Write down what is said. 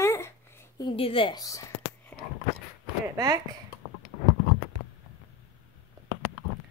You can do this. Turn it back.